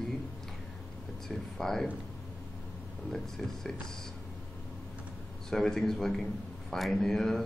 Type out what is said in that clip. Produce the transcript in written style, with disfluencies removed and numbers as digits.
Let's say 5, let's say 6. So everything is working fine here.